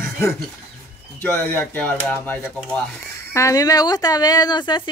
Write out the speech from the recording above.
Yo decía que barbaridad, Mayra, cómo va. A mí me gusta ver, no sé si.